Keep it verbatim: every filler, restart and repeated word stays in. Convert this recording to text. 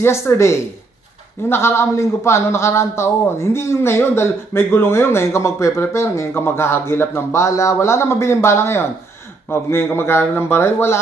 Yesterday. Yung nakaraang linggo pa, no, nakaraang taon. Hindi yung ngayon, dahil may gulo ngayon, ngayon ka magpe-prepare, ngayon ka maghahagilap ng bala, wala na mabiling bala ngayon. Ngayon ka maghahagilap ng baril, wala.